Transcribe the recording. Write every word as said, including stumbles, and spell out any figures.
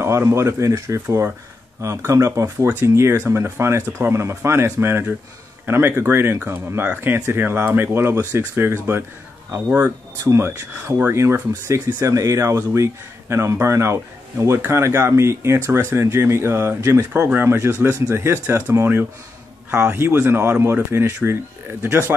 Automotive industry for um, coming up on fourteen years. I'm in the finance department. I'm a finance manager, and I make a great income. I'm not, I can't sit here and lie. I make well over six figures, but I work too much. I work anywhere from sixty-seven to eight hours a week, and I'm burnt out. And what kinda got me interested in Jimmy, uh, Jimmy's program is just listening to his testimonial, how he was in the automotive industry, just like